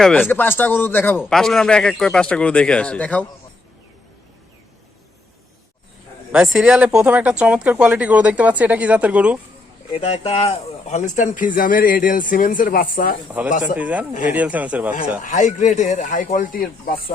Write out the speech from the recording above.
আজকে 5টা গরু দেখাবো। পাঁচটা, আমরা এক এক করে 5টা গরু দেখে আসি। দেখাও। ভাই, সিরিয়ালে প্রথম একটা চমৎকার কোয়ালিটি গরু দেখতে পাচ্ছি, এটা কি জাতের গরু? এটা একটা হলস্টাইন ফ্রিজিয়ানের এডিএল সিমেন্সের বাচ্চা। হলস্টাইন ফ্রিজিয়ান এডিএল সিমেন্সের বাচ্চা। হাই গ্রেডের, হাই কোয়ালিটির বাচ্চা।